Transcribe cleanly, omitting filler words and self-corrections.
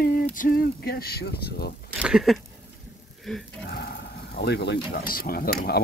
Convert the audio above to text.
To get shut up. I'll leave a link to that song. I don't know.